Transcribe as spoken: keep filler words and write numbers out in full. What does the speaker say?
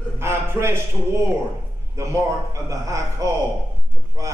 I press toward the mark of the high call, the prize.